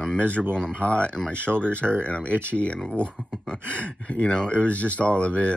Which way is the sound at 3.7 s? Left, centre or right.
Left.